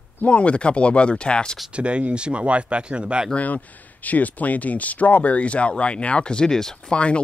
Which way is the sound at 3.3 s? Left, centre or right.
Left.